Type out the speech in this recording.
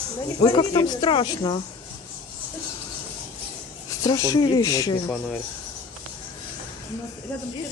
Ой, как там страшно. Страшилище. Фонарь.